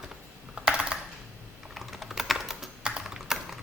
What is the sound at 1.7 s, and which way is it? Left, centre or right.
Typing, centre.